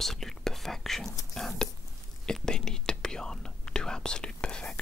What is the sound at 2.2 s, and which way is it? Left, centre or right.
Whispering, centre.